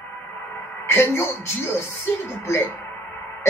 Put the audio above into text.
Craignons Dieu, s'il vous plaît.